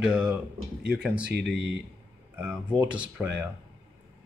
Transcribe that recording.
You can see the water sprayer.